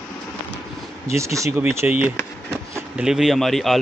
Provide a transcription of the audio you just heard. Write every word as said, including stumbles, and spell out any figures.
जिस किसी को भी चाहिए, डिलीवरी हमारी आल।